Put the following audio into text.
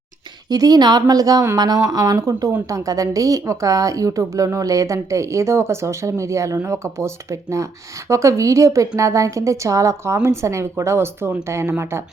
ఇది నార్మల్గా మనం అనుకుంటూ ఉంటాం కదండి, ఒక యూట్యూబ్లోనో లేదంటే ఏదో ఒక సోషల్ మీడియాలోనో ఒక పోస్ట్ పెట్టినా, ఒక వీడియో పెట్టినా దాని కింద చాలా కామెంట్స్ అనేవి కూడా వస్తూ ఉంటాయన్నమాట.